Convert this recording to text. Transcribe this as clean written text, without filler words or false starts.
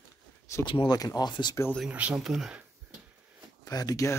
This looks more like an office building or something, if I had to guess.